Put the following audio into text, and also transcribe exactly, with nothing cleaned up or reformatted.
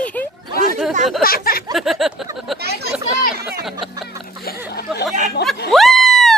Woo!